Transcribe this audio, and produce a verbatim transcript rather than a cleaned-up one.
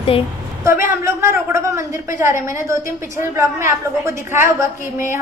तो अभी हम लोग ना रोकड़ोबा मंदिर पे जा रहे हैं। मैंने दो तीन पिछले ब्लॉग में आप लोगों को दिखाया होगा कि मैं।